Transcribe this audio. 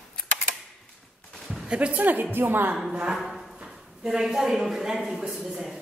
La persona che Dio manda per aiutare i non credenti in questo deserto.